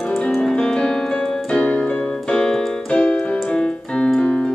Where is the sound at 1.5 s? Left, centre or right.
Left.